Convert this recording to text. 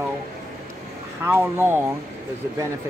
How long does the benefit